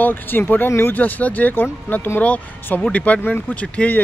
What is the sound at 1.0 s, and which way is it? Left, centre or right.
Speech, left.